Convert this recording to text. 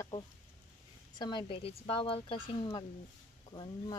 Ako sa may village, bawal kasing.